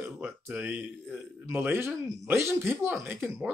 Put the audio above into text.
What, Malaysian people are making more